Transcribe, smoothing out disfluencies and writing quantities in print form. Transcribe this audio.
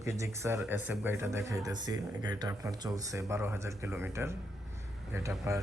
Gixxer SF গাড়িটা দেখাইতেছি। এই গাড়িটা আপনার চলছে 12,000 কিলোমিটার। এটা আপনার।